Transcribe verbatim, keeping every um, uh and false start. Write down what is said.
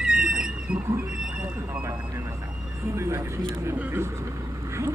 世界のどこよりも早く販売始めました。というわけで皆さんぜひ。はい。